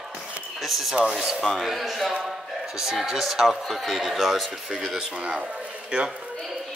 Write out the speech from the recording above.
This is always fun to see just how quickly the dogs could figure this one out. Heel.